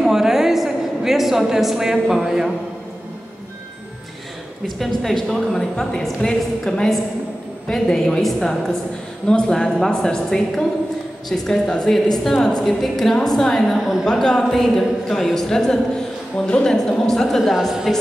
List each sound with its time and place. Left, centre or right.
0.0 s a woman's voice: centre
4.7 s a woman's voice: centre
13.7 s a woman's voice: centre
14.0 s a woman's voice: centre